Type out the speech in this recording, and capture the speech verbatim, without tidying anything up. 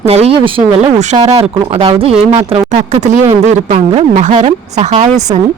நிறைய விஷயங்கள்ல உஷாரா இருக்கணும். அதாவது ஏமாத்துற பக்கத்திலேயே வந்து இருப்பாங்க. மகரம் சகாய சனி.